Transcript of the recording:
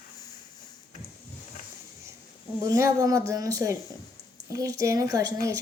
Bunu yapamadığını söyle. Hiç derinin karşısına.